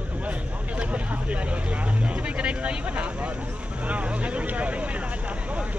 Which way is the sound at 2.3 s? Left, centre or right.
Right.